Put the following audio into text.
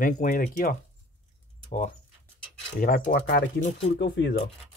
Vem com ele aqui, ó. Ó. Ele vai pôr a cara aqui no furo que eu fiz, ó.